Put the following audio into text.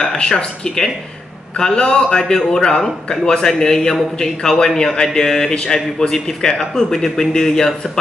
Ashraf sikit kan. Kalau ada orang kat luar sana yang mempunyai kawan yang ada HIV positif kan, apa benda-benda yang sepatutnya